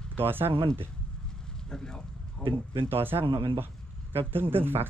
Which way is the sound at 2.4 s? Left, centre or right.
Left.